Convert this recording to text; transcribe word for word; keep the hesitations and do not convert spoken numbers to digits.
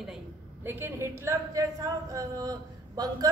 नहीं, लेकिन हिटलर जैसा बंकर।